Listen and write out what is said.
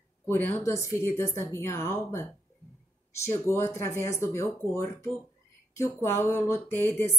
Curando as feridas da minha alma, chegou através do meu corpo, que o qual eu lutei.